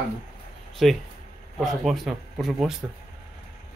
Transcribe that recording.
Sí, por supuesto, por supuesto.